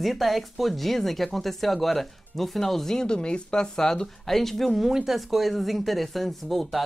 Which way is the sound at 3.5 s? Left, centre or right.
Left.